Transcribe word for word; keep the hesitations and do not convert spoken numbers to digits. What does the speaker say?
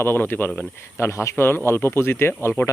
লাভবান হতে পারবেন। কারণ হাঁস পালন অল্প পুঁজিতে অল্প টাকা।